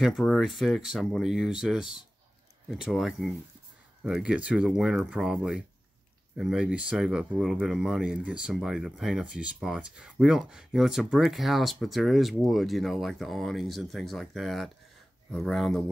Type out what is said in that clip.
Temporary fix. I'm going to use this until I can get through the winter probably, and maybe save up a little bit of money and get somebody to paint a few spots. We don't, you know, it's a brick house, but there is wood, you know, like the awnings and things like that around the